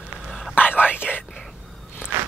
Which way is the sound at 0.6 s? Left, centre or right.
Left.